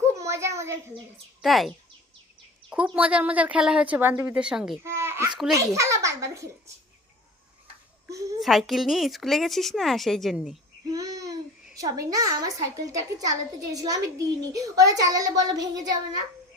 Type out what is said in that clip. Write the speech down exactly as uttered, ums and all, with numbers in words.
খুব মজার মজার খেলা হয়েছে। তাই? খুব মজার মজার খেলা হয়েছে বান্ধবীদের সঙ্গে? হ্যাঁ। একটাই স্কুলে গিয়ে? খেলা বারবার খেলেছি। সাইকেল নিয়ে স্কুলে গেছিস না, সেই জন্যে। হুম, সবাই না আমার সাইকেলটাকে চালাতে চেয়েছিল, আমি দিইনি। ওরা চালালে বলো ভেঙে যাবে না।